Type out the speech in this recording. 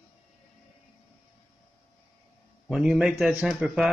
When you make that Semper Fi,